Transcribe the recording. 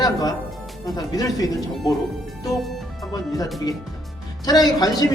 차량과 항상 믿을 수 있는 정보로 또 한번 인사드리겠습니다. 차량에 관심이